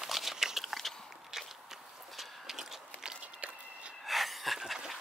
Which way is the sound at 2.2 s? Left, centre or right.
Centre.